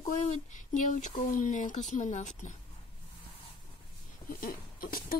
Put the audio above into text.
Такой вот девочка умная космонавта.